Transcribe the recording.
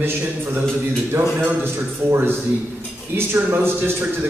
Commission. For those of you that don't know, District 4 is the easternmost district of the